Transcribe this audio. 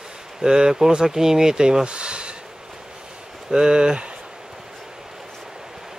この先に見えています。